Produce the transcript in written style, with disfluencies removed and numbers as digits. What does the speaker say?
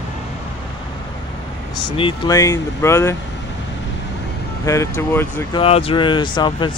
Sneath Lane, the brother. Headed towards the clouds. We're in San.